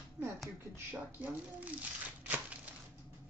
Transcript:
Matthew Tkachuk, Young Guns.